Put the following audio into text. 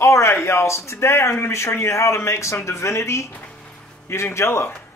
Alright y'all, so today I'm going to be showing you how to make some divinity using Jell-O.